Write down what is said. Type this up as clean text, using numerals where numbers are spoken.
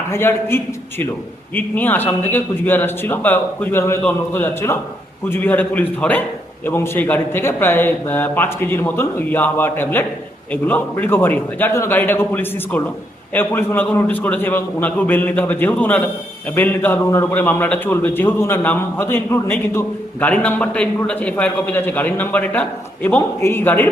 8000 ইট ছিল, ইট নিয়ে আসাম থেকে কুচবিহার আসছিল বা কুচবিহার হয়ে তো অন্য কোথাও যাচ্ছিল। কুচবিহারে পুলিশ ধরে এবং সেই গাড়ির থেকে প্রায় 5 কেজির মতন ইয়াবা ট্যাবলেট এগুলো রিকভারি হয়, যার জন্য গাড়িটাকেও পুলিশ সিজ করলো। এবার পুলিশ ওনাকেও নোটিশ করেছে এবং ওনাকেও বেল নিতে হবে। যেহেতু ওনার বেল নিতে হবে, ওনার উপরে মামলাটা চলবে, যেহেতু ওনার নাম হয়তো ইনক্লুড নেই কিন্তু গাড়ির নাম্বারটা ইনক্লুড আছে, এফআইআর কপিতে আছে গাড়ির নাম্বার এটা, এবং এই গাড়ির।